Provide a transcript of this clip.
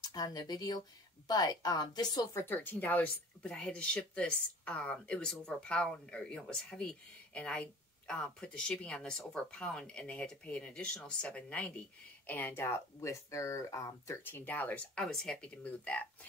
on the video. But this sold for $13, but I had to ship this. It was over a pound, or, you know, it was heavy, and I put the shipping on this over a pound, and they had to pay an additional $7.90. And with their $13, I was happy to move that.